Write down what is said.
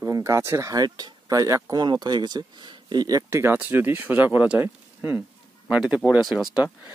এবং গাছের হাইট প্রায় এক কোমর মতো হয়ে গেছে। এই একটি গাছ যদি সোজা করা যায়, মাটিতে পড়ে আছে গাছটা।